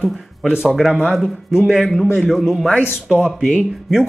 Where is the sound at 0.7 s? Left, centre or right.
Centre.